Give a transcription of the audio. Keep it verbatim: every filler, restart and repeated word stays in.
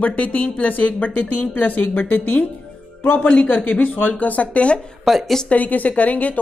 बट्टे तीन प्लस एक बट्टे तीन प्लस एक बट्टे तीन प्रॉपरली करके भी सॉल्व कर सकते हैं, पर इस तरीके से करेंगे तो।